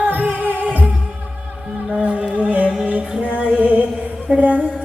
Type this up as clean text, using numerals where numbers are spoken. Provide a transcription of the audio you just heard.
ไม่มีใคร รัก